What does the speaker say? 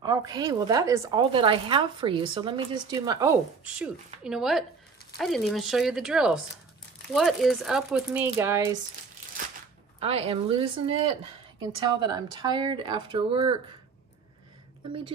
Okay, well, that is all that I have for you. So let me just do my, oh, shoot. You know what? I didn't even show you the drills. What is up with me, guys? I am losing it. I can tell that I'm tired after work. Let me do